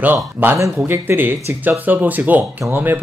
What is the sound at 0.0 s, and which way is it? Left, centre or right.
Speech, right.